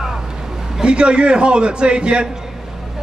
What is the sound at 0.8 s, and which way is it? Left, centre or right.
A man's voice, right.